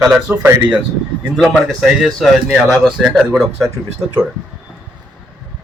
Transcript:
Colours, five designs. ఇందులో మనకి sizes అన్ని ఎలాగ వస్తాయంటే అది కూడా ఒకసారి చూపిస్తా చూడండి.